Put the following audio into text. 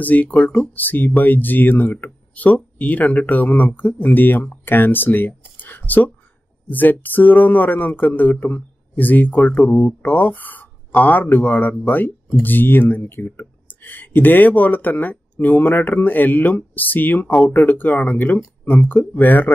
Is equal to C by G എന്ന് കിട്ടും. So ഈ രണ്ട് ടേമും നമുക്ക് എന്ത് ചെയ്യാം? ക്യാൻസൽ ചെയ്യാം. സോ Z0 എന്ന് പറയുന്നത് നമുക്ക് എന്ത് കിട്ടും? Is equal to root of R divided by G എന്ന് എനിക്ക് കിട്ടും. ഇതേപോലെ തന്നെ ന്യൂമറേറ്ററിൽ നിന്ന് എല്ലും സിയും ഔട്ട് എടുക്കുകയാണെങ്കിലും നമുക്ക് വേറെ.